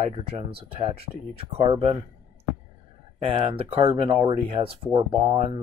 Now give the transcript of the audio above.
Hydrogens attached to each carbon. And the carbon already has four bonds.